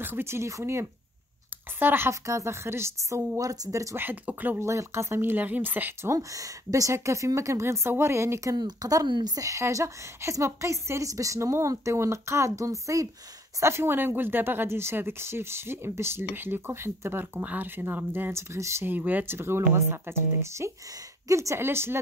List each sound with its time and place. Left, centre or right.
0.0 s speech: right
1.8 s speech: right
2.2 s a woman's voice: right
3.9 s speech: right
4.6 s speech: right
5.2 s speech: right
6.1 s a woman's voice: right
8.8 s a woman's voice: right
13.6 s speech: right
18.3 s speech: right
18.9 s speech: right
19.3 s a woman's voice: right
21.5 s speech: right